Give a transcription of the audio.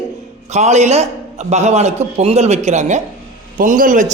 காலையில் பகவானுக்கு பொங்கல் வைக்கிறாங்க. பொங்கல் வச்சு.